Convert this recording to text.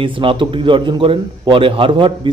স্নাতক ডিগ্রি অর্জন করেন। পরে হার্ভার্ড।